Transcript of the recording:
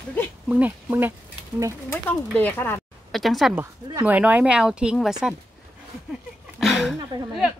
มึงเนี่ย มึงเนี่ย มึงเนี่ย ไม่ต้องเดขนาด เอาจังสั่นบ่ หน่วยน้อยไม่เอาทิ้งว่าสั่น เอาไปทำไม เลือก